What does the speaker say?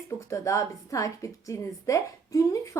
Facebook'ta da bizi takip ettiğinizde günlük.